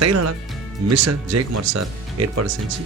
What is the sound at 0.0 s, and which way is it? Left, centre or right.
Speech, right.